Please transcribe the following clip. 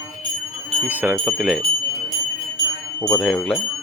ഈ ക്ഷേത്രത്തിലെ ഉപദേവതകളെ.